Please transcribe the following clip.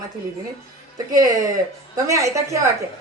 માંથી લીધી ને તો કે તમે આયતા કેવા કે.